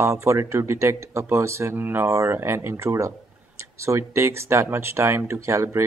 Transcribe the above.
for it to detect a person or an intruder. So it takes that much time to calibrate.